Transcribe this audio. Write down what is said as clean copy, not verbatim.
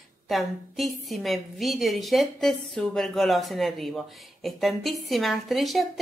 Tantissime video ricette super golose in arrivo e tantissime altre ricette.